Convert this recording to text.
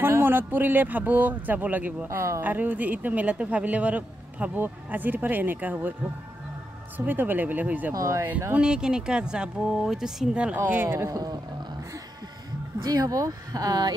এখন মনত পৰিলে ভাবো যাব লাগিব। আৰু এইটো মেলাটো ভাবিলে বাৰু ভাবো আজিৰ পৰা এনেকা হ'ব, চবেইতো বেলেগ বেলেগ হৈ যাব, কোনে কেনেকা যাব এইটো চিন্তা লাগে আৰু। যি হ'ব।